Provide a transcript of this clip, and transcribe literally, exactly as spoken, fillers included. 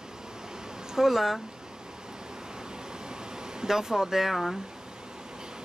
Hola. Don't fall down.